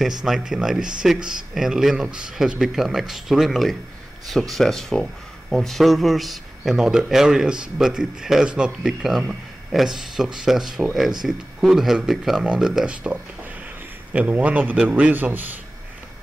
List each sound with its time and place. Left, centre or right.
0.5 s a man's voice: centre